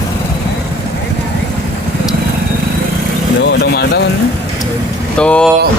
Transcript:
જો ઓટો મારતા હોય ને તો.